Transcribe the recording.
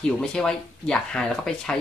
ผิวไม่ใช่ว่าอยากหายแล้วก็ไปใช้